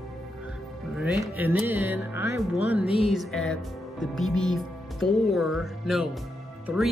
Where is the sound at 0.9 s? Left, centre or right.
Centre.